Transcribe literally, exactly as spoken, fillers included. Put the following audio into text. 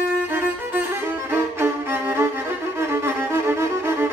(no speech)